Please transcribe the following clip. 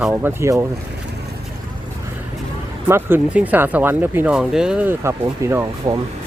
เขามาเที่ยว มาขึ้นชิงช้าสวรรค์เด้อพี่น้องเด้อครับผมพี่น้องครับผม